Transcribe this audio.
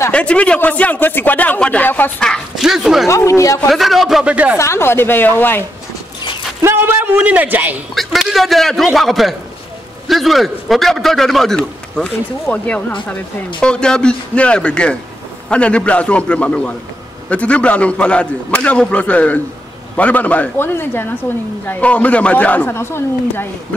Enti me deɛ kwasi ankwasi, kwada ankwada. Yesu ɛ. Na sɛ deɛ ɔpɛ bɛgɛ. Saa na ɔde bɛyɛ ɔwae. Na ɔbaa mu ne na gyae. Mede na gyae ati wokɔ akɔpɛ. Yesu ɛ, obi a metɔ aduane ma ɔdi no. Nti wowɔ girl na ɔsa bɛpɛ me. Oh, dabi, ne ayɛ me girl. Ana ne bra so ɔmpere ma me ware. Eti ne bra no mfa no adeɛ. Manya foforɔ so ɛyɛ yi. Bɔne bɛ na mayɛ. Wo ne ne gyae na sɛ wo ne ne gyae. Oh, me deɛ magyaa no. Ɔkasa na sɛ wo ne wo ngyae.